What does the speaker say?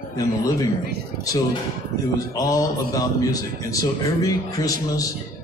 In the living room. So it was all about music. And so every Christmas